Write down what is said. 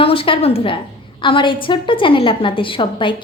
নমস্কার বন্ধুরা, আমার এই ছোট্ট চ্যানেলে আপনাদের সবাইকে।